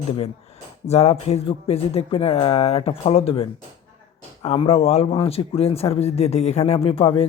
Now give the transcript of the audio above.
দেবেন। যারা ফেসবুক পেজে দেখবেন একটা ফলো দেবেন। আমরা অল বাংলাদেশে কুরিয়ার সার্ভিস দিয়ে থাকি। এখানে আপনি পাবেন।